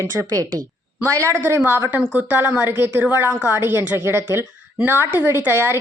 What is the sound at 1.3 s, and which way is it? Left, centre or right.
A woman's voice, right.